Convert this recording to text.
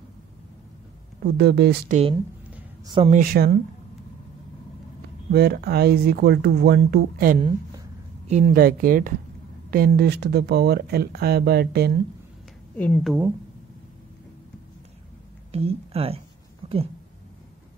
To the base 10 summation where I is equal to 1 to n in bracket 10 raised to the power Li by 10 into Ti. Okay.